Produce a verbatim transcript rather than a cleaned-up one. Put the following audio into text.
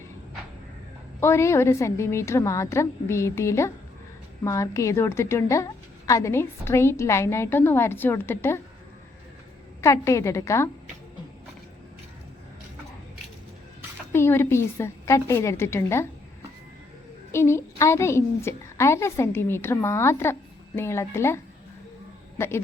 ഒരേ ഒരു സെൻറ്റിമീറ്റർ മാത്രം വീതിയിൽ മാർക്ക് ചെയ്ത് കൊടുത്തിട്ടുണ്ട്. അതിനെ സ്ട്രെയിറ്റ് ലൈനായിട്ടൊന്ന് വരച്ചു കൊടുത്തിട്ട് കട്ട് ചെയ്തെടുക്കാം. അപ്പോൾ ഈ ഒരു പീസ് കട്ട് ചെയ്തെടുത്തിട്ടുണ്ട്. ഇനി അര ഇഞ്ച് അര സെൻറ്റിമീറ്റർ മാത്രം നീളത്തിൽ.